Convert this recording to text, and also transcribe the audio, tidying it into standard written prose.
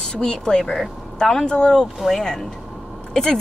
Sweet flavor. That one's a little bland. It's